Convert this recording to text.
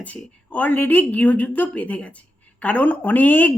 Already গৃহযুদ্ধ বেঁধে গেছে। কারণ অনেক।